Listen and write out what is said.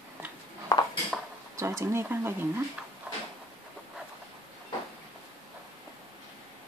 再整理返個形啦。